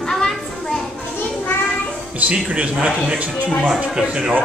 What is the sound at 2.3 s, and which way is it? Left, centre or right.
A man's voice, right.